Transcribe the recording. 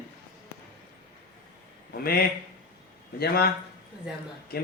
Mummy, મજામાં? મજામાં. કેમ?